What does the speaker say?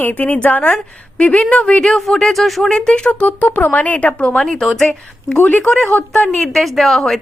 তিনি জানান, বিভিন্ন ভিডিও ফুটেজ ও সুনির্দিষ্ট তথ্য প্রমাণে এটা প্রমাণিত যে গুলি করে হত্যার নির্দেশ দেওয়া হয়েছে।